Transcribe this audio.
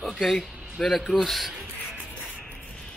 Okay, Veracruz.